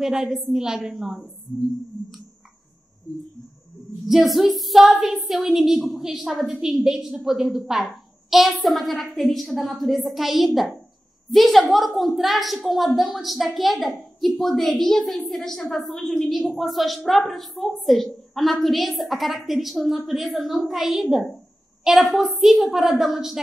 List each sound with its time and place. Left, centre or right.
0.0 s a woman's voice: centre
4.1 s a woman's voice: centre